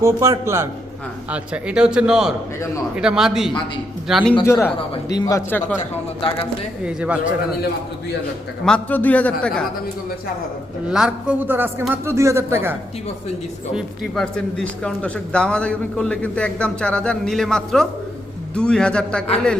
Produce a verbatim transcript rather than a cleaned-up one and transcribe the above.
কোপার clerk. হ্যাঁ। আচ্ছা, এটা হচ্ছে নর। এটা নর। এটা মাদি। মাদি। রানিং জোড়া, ডিম বাচ্চা করা। খাওয়ানোর দাগ আছে। এই যে বাচ্চা জোড়াটা নিলে মাত্র দুই হাজার টাকা। মাত্র দুই হাজার টাকা। হ্যাঁ, দামাদামি করলে চার হাজার টাকা। লার্ক কবুতর আজকে মাত্র দুই হাজার টাকা। Fifty percent discount. Fifty percent discount দর্শক, দামাদামি করলে কিন্তু একদম চার হাজার, নিলে মাত্র দুই হাজার টাকা হলে।